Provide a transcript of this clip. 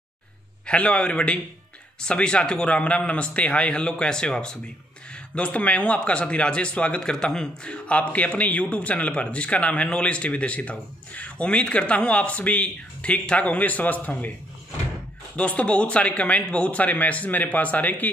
Hello everybody, सभी साथियों को राम राम, नमस्ते, हाय हेलो, कैसे हो आप सभी। दोस्तों मैं हूं आपका साथी राजेश, स्वागत करता हूं आपके अपने यूट्यूब चैनल पर जिसका नाम है नॉलेज टीवी देसी ताऊ। उम्मीद करता हूं आप सभी ठीक ठाक होंगे, स्वस्थ होंगे। दोस्तों बहुत सारे कमेंट, बहुत सारे मैसेज मेरे पास आ रहे हैं कि